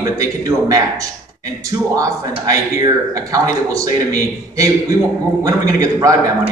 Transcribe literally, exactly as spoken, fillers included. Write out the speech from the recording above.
But they can do a match. And too often I hear a county that will say to me, hey, we want, when are we gonna get the broadband money?